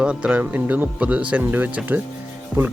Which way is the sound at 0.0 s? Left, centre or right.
Centre.